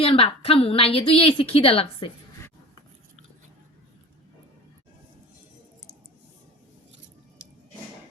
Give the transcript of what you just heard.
ভাত খামু, নাইয়ে দুই আইছি, খিদা লাগছে।